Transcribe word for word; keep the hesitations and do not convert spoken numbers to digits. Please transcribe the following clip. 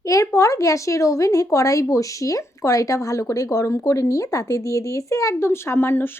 এরপর গ্যাসের ওভেনে কড়াই বসিয়ে কড়াইটা ভালো করে গরম করে নিয়ে তাতে দিয়ে দিয়েছি একদম সামান্য।